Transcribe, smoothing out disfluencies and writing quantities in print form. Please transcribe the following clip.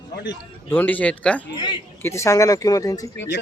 धोंडीचे आहेत का? किती सांगायला किंमत यांची?